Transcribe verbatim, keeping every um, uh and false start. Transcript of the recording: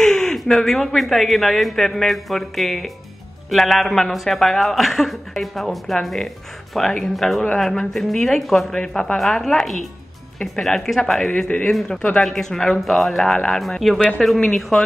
Nos dimos cuenta de que no había internet porque la alarma no se apagaba. Ahí pago en plan de, pues hay que entrar con la alarma encendida y correr para apagarla y esperar que se apague desde dentro. Total, que sonaron todas las alarmas. Y os voy a hacer un mini haul.